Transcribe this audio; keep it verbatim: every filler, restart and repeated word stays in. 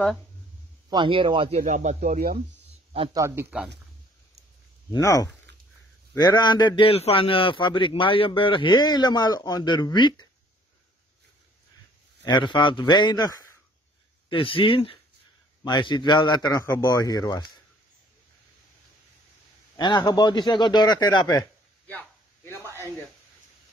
Van hier was het laboratorium en tot die kant. Nou, weer een ander deel van uh, fabriek Mariënburg, helemaal onder wiet. Er valt weinig te zien, maar je ziet wel dat er een gebouw hier was. En een gebouw die zich door het. Ja, helemaal einde.